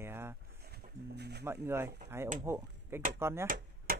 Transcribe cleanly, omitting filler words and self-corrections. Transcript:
Mọi người hãy ủng hộ kênh của con nhé.